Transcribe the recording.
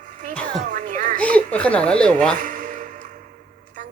นี่เธอวันเนี้ย มันขนาดนั้นเลยเหรอวะ ตั้ง